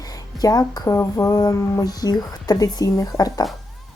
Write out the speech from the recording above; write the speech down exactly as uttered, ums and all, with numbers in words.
як в моїх традиційних артах.